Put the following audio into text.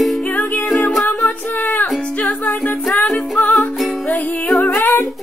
You give it one more chance, just like the time before, but he already.